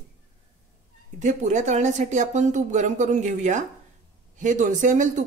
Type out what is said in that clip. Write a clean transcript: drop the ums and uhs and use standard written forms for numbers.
इथे पुऱ्या तळण्यासाठी आपण तूप गरम करून घेऊया. हे 200 ml तूप.